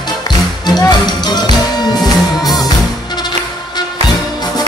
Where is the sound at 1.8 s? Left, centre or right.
Left.